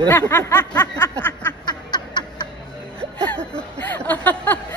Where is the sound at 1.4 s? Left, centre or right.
Centre.